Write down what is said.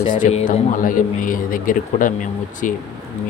చెప్తాము. అలాగే మీ దగ్గరికి కూడా మేము వచ్చి. మీ.